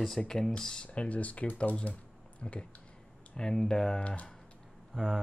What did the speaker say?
Seconds, I'll just give 1000. Okay, and